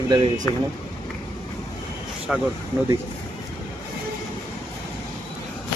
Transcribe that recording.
দাঁড়িয়ে রয়েছে এখানে, সাগর নদী।